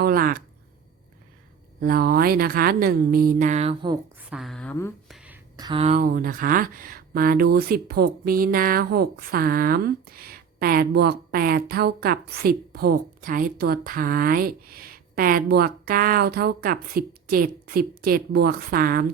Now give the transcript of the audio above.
หลัก ร้อยนะคะ1มีนา63เข้านะคะ มาดู16มีนา63 8บวก8เท่ากับ16ใช้ตัวท้าย8บวก9เท่ากับ17 17บวก3